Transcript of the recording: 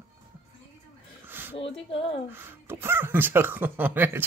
너 어디가? 똑바로 안 자고.